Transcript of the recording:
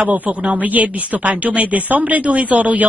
توافقنامه 25 دسامبر 2011.